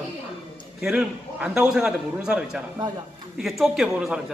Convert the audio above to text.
게를 안다고 생각하는데 모르는 사람 있잖아. 맞아. 이게 좁게 보는 사람 있잖아.